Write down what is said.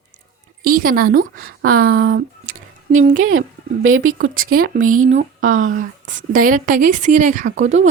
ಈಗ ನಾನು ನಿಮಗೆ ಬೇಬಿ ಕುಚ್ಚಿಗೆ ಮೇಯ್ನು ಡೈರೆಕ್ಟಾಗಿ ಸೀರೆಗೆ ಹಾಕೋದು.